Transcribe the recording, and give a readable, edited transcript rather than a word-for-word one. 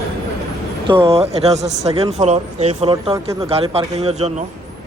তো এটা হচ্ছে সেকেন্ড ফ্লোর। এই ফ্লোরটাও কিন্তু গাড়ি পার্কিংয়ের জন্য।